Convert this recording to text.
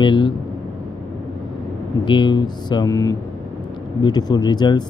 Will give some beautiful results.